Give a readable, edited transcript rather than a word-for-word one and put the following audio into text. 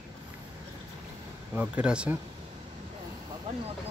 Lock gate আছে।